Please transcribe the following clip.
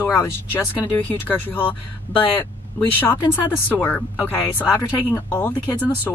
I was just gonna do a huge grocery haul, but we shopped inside the store. Okay, so after taking all of the kids in the store,